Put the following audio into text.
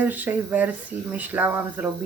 Pierwszej wersji myślałam zrobić.